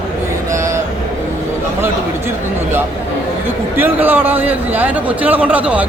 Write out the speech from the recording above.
പിന്നെ നമ്മളായിട്ട് പിടിച്ചിരുത്തുന്നില്ല. ഇത് കുട്ടികൾക്കുള്ള പടമാണെന്ന് വിചാരിച്ച് ഞാൻ എന്റെ കൊച്ചുങ്ങളെ കൊണ്ടുവരാത്ത.